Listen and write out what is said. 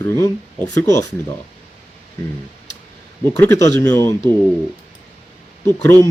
필요는 없을 것 같습니다. 뭐 그렇게 따지면 또 그런.